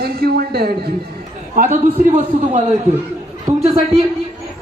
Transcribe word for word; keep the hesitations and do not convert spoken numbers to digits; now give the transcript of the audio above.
Thank you म्हणते जी. आता दुसरी वस्तू तुम्हाला देतोय तुमच्यासाठी.